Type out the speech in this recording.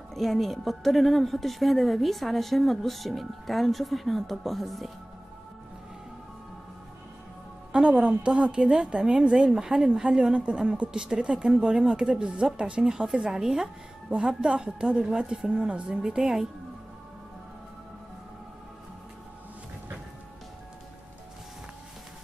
يعني بضطر ان أنا ما احطش فيها دبابيس علشان ما تبوظش مني. تعالوا نشوف إحنا هنطبقها إزاي. أنا برمتها كده تمام زي المحل وأنا كنت اما كنت اشتريتها كان بارمها كده بالظبط عشان يحافظ عليها. وهبدأ احطها دلوقتي في المنظم بتاعي.